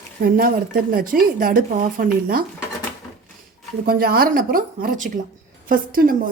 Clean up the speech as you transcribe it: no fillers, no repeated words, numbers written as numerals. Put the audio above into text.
நல்லா வறுத்துருந்தாச்சு. இதை அடுப்பு ஆஃப் பண்ணிடலாம். இது கொஞ்சம் ஆறினப்புறம் அரைச்சிக்கலாம். ஃபஸ்ட்டு நம்ம